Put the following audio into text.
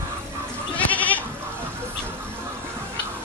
(no speech)